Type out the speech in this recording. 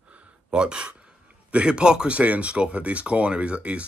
Like, the hypocrisy and stuff of this corner is